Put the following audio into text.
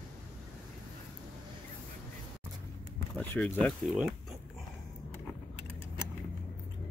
Not sure exactly what.